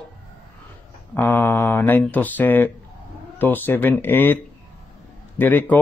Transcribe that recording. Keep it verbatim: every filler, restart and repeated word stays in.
uh, nine two seven eight. Diri ko.